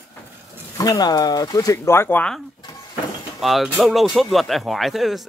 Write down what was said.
Nên là chú Trịnh đói quá và lâu lâu sốt ruột lại hỏi thế.